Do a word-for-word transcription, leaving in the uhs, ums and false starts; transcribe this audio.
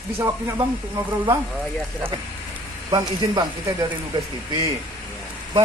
Bisa waktunya Bang untuk ngobrol Bang? Oh iya, silakan. Bang, izin Bang, kita dari Lugas T V. Iya. Bang,